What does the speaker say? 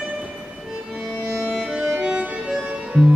(no speech)